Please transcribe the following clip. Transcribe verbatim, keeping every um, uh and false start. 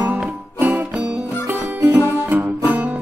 (no speech)